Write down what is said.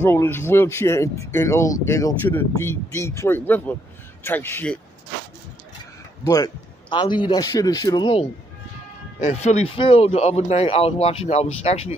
Roll his wheelchair and onto the Detroit River type shit. But I leave that shit and shit alone. And Philly Phil the other night I was watching, I was actually